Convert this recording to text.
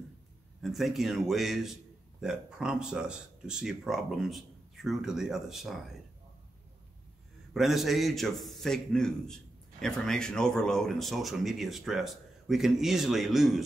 And thinking in ways that prompts us to see problems through to the other side. But in this age of fake news, information overload, and social media stress, we can easily lose.